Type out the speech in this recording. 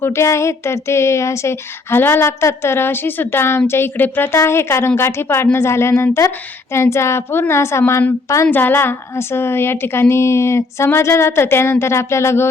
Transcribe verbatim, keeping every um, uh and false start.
कुठे आहेत तर ते असे हलवा लागतात. तर अशीसुद्धा आमच्या इकडे प्रथा आहे, कारण गाठी पाडणं झाल्यानंतर त्यांचा पूर्ण असा मानपान झाला असं या ठिकाणी समजलं जातं. त्यानंतर आपल्याला.